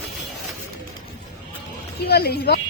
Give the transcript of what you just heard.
কি বলিস?